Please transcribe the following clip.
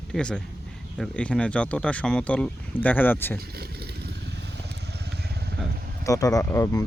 ঠিক আছে। এখানে যতটা সমতল দেখা যাচ্ছে ততটা।